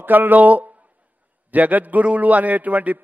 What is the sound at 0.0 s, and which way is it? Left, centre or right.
A man's voice, right.